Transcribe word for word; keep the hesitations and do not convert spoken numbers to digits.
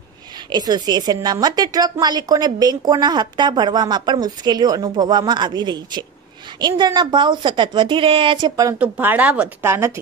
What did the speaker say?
એસોસિએશનના મતે ટ્રક માલિકોને બેંકોના હપ્તા ભરવામાં પણ મુશ્કેલીઓ અનુભવવામાં આવી રહી છે. ઇંધણના ભાવ સતત વધી રહ્યા છે, પરંતુ ભાડા વધતા નથી.